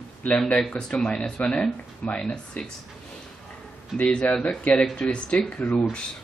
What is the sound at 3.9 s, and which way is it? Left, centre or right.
Speech, left.